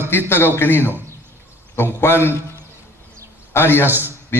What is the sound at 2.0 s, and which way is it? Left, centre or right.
Speech, left.